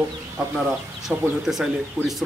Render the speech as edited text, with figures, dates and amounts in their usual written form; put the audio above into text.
আপনারা সফল হতে চাইলে পরিশ্রম।